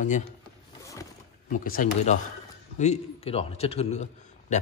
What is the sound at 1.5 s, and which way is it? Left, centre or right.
A man's voice, left.